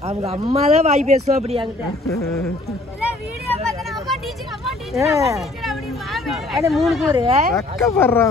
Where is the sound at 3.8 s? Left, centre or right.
Centre.